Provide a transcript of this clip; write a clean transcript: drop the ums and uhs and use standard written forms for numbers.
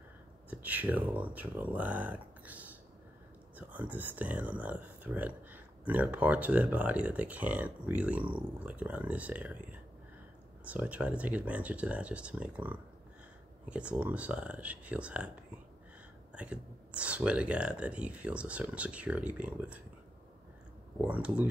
To chill, to relax, to understand I'm not a threat. And there are parts of their body that they can't really move, like around this area. So I try to take advantage of that just to make him, he gets a little massage, he feels happy. I could swear to God that he feels a certain security being with me. Or I'm delusional.